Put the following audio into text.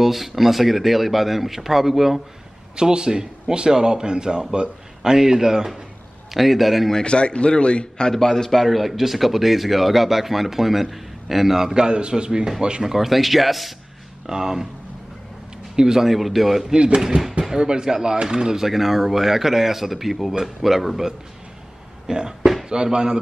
Unless I get a daily by then, which I probably will. So we'll see. We'll see how it all pans out. But I needed that anyway, because I literally had to buy this battery like just a couple days ago. I got back from my deployment, and the guy that was supposed to be washing my car, thanks Jess, he was unable to do it. He was busy. Everybody's got lives, and he lives like an hour away. I could have asked other people, but whatever. But yeah, so I had to buy another.